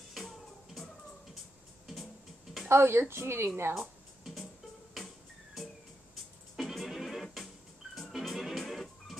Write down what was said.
Oh, you're cheating now.